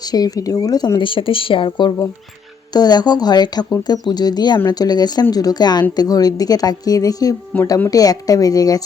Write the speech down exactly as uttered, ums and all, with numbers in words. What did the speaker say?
সেই ভিডিওগুলো তোমাদের সাথে শেয়ার করব। তো দেখো, ঘরের ঠাকুরকে পুজো দিয়ে আমরা চলে গেছিলাম জুডোকে আনতে। ঘড়ির দিকে তাকিয়ে দেখি মোটামুটি একটা বেজে গেছে।